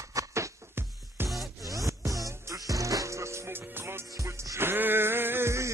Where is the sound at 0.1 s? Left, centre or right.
Right.